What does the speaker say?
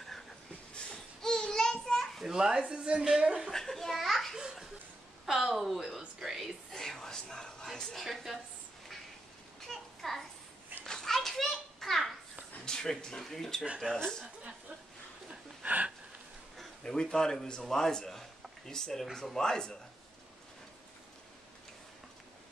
Eliza. Eliza's in there? Yeah. Oh, it was Grace. It was not Eliza. Did you trick us? Trick us. I tricked us. You tricked you. You tricked us. And we thought it was Eliza. You said it was Eliza.